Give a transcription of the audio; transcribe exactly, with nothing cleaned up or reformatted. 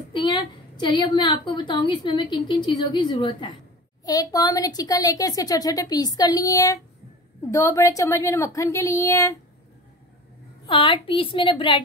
सकती हैं। चलिए अब मैं आपको बताऊंगी इसमें हमें किन किन चीज़ों की ज़रूरत है। एक पाव मैंने चिकन लेके इसके छोटे छोटे पीस कर लिए हैं। दो बड़े चम्मच मैंने मक्खन के लिए हैं। आठ पीस मैंने ब्रेड।